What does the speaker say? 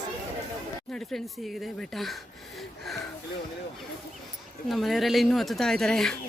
ನೋಡಿ ಫ್ರೆಂಡ್ಸ್, ಹೀಗಿದೆ ಬೆಟ್ಟ. ನಮ್ಮ ಮನೆಯವರೆಲ್ಲ ಇನ್ನೂ ಹತ್ತುತ್ತಾ ಇದ್ದಾರೆ.